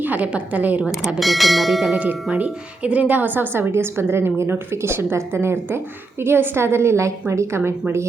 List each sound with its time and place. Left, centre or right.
0.0 s a woman's voice: centre
1.2 s speech: centre
2.2 s a woman's voice: centre; by 7.7 s right